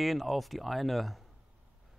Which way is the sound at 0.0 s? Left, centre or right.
Centre.